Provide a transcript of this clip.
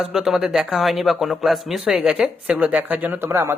ক্লাসগুলো তোমাদের দেখা হয়নি বা কোনো ক্লাস মিস হয়ে গেছে, সেগুলো দেখার জন্য তোমরা আমাদের।